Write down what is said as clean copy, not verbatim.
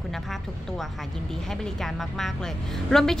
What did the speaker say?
คุณภาพทุกตัวค่ะ ยินดีให้บริการมาก ๆ เลย รวมไป